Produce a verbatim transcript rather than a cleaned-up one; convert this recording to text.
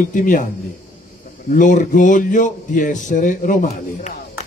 Ultimi anni, l'orgoglio di essere romani.